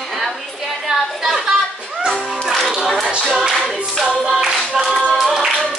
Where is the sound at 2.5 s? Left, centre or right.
Centre.